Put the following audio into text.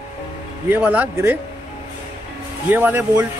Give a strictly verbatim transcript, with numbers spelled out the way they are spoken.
ये वाला ग्रे, ये वाले बोल्ट।